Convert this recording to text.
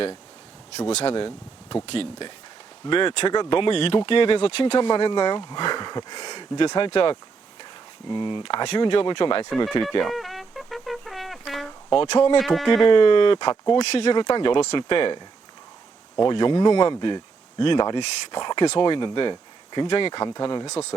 주고 사는 도끼인데. 네, 제가 너무 이 도끼에 대해서 칭찬만 했나요? 이제 살짝 아쉬운 점을 좀 말씀을 드릴게요. 처음에 도끼를 받고 시즈를 딱 열었을 때 영롱한 빛, 이 날이 시퍼렇게 서 있는데 굉장히 감탄을 했었어요.